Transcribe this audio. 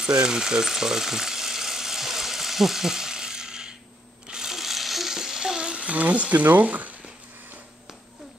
Zähnen festhalten. Ist genug?